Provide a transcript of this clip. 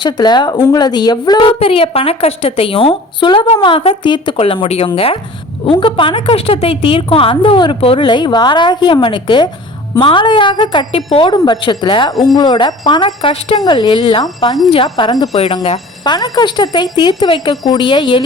பட்சத்தில் உங்களது எவ்வளவு பெரிய பண கஷ்டத்தையும் சுலபமாக தீர்த்து கொள்ள முடியுங்க. உங்க பண கஷ்டத்தை தீர்க்கும் அந்த ஒரு பொருளை வாராகி அம்மனுக்கு மாலையாக கட்டி போடும் பட்சத்தில் உங்களோட பண கஷ்டங்கள் எல்லாம் பஞ்சா பறந்து போயிடுங்க. பண கஷ்டத்தை தீர்த்து வைக்கக்கூடிய.